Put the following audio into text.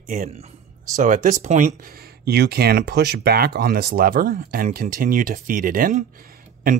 In. So at this point, you can push back on this lever and continue to feed it in.